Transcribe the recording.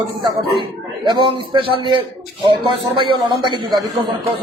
সহযোগিতা করছি এবং স্পেশালি কয়সর ভাইও লন্ডন থেকে যোগাযোগ করছেন।